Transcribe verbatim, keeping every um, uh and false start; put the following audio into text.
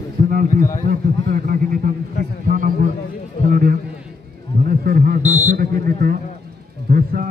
Penalty spot shutter कना किन नितो छह नंबर खिलाड़िया धनेश्वर हांसदा सेटा किन नितो। दोसार।